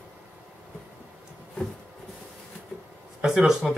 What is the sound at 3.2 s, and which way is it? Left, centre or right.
Speech, centre.